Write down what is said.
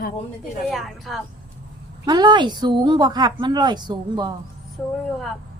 เป็นตาย้านครับ มันลอยสูงบ่ครับ มันลอยสูงบ่ สูงอยู่ครับ